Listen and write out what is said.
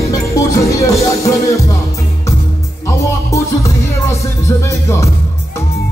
Make Buju hear you in Jamaica. I want Buju to hear us in Jamaica.